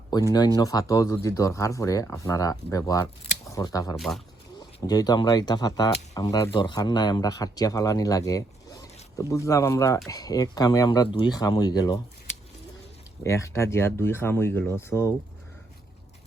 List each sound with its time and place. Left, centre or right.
0.1 s speech: centre
3.9 s speech: centre
4.5 s speech: centre
13.2 s speech: centre